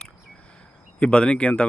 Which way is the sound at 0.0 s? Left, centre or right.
Centre.